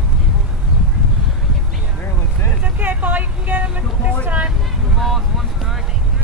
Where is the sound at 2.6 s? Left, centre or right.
Right.